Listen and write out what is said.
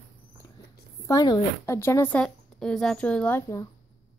Finally, a Genesect is actually alive now.